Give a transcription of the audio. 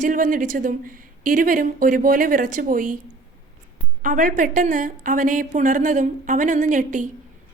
വന്നിടിച്ചതും ഇരുവരും ഒരുപോലെ വിറച്ചുപോയി. അവൾ പെട്ടെന്ന് അവനെ പുണർന്നതും അവനൊന്ന് ഞെട്ടി.